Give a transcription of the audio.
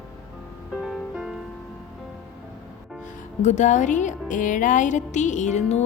Godavari 7200.